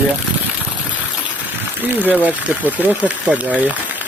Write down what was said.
І вже, бачите, потроху спадає.